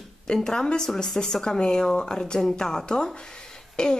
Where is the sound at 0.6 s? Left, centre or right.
Centre.